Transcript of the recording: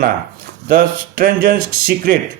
The Strangest Secret.